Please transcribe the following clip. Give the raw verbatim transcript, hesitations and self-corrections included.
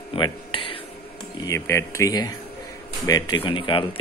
But ये battery है, battery को निकालते।